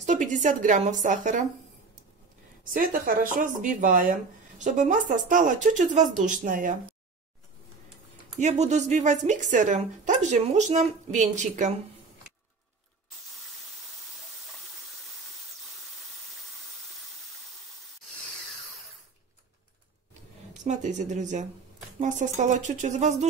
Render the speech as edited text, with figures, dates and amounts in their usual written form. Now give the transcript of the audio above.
150 граммов сахара. Все это хорошо взбиваем, чтобы масса стала чуть-чуть воздушная. Я буду взбивать миксером, также можно венчиком. Смотрите, друзья, масса стала чуть-чуть воздушной.